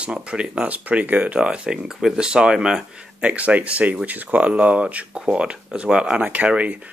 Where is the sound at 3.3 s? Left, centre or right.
Right.